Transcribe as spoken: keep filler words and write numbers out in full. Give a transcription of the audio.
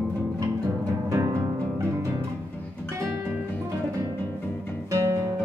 (no speech)